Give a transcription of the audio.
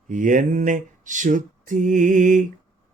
എന്നെ ശുദ്ധീ.